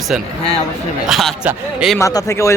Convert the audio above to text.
হ্যাঁ, অবশ্যই ভাই। আচ্ছা, এই মাথা থেকে ওই।